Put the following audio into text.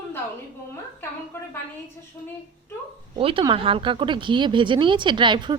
দাওনি বৌমা, কেমন করে বানিয়েছে শুনি একটু। ওই তো মা, হালকা করে ঘিয়ে ভেজে নিয়েছে ড্রাই ফ্রুট।